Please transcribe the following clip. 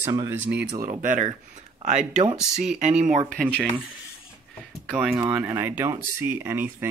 Some of his needs a little better. I don't see any more pinching going on, and I don't see anything.